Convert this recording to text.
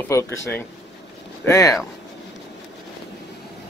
Focusing. Damn.